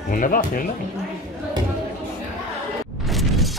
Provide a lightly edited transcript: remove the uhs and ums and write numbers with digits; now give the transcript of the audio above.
Wunderbar, vielen Dank.